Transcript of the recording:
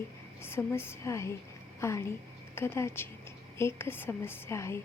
समस्या आहे आणि कदाचित एकच समस्या आहे.